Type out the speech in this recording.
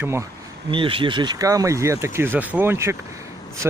Між їжачками є такий заслончик. Це